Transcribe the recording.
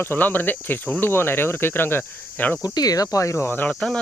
சொல்லாமல் இருந்தேன். சரி சொல்லுவோம், நிறைய பேர் கேட்குறாங்க, என்னால் குட்டி இழப்பாயிரும், அதனால தான் நான்.